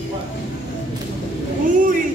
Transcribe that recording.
Uy!